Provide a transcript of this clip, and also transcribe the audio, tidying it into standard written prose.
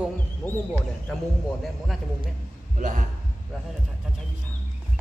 หมุมโบสถ์เนี่ยแต่มุมโบสถ์เนี่ยน่าจะมุมเนี้ย เหรอฮะ เวลาท่านใช้วิชา